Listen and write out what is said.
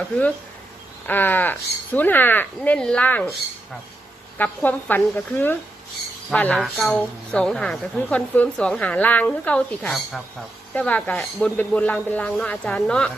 ก็คือ05เน้นล่าง ครับ กับความฝันก็คือบ้านหลังเก่า25ก็คือ confirm 25ล่างคือเก่าติค่ะ ครับครับครับ แต่ว่าก็บนเป็นบนล่างเป็นล่างเนาะอาจารย์เนาะ